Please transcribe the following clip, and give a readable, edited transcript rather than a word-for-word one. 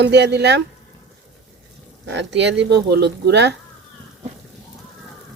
দিয়ে দিলাম, আর দিয়ে দিব হলুদ গুঁড়া।